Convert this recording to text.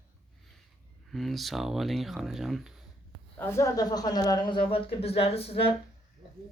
Sog' bo'ling, xolajon. Hazor dafa xonalaringiz obodki, bizlarni sizlar.